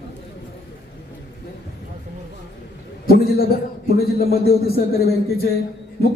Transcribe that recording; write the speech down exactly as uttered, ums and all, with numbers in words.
पुणे जिल्हा पुणे जिल्हा मध्यवर्ती सहकारी बँकेचे मुख्य.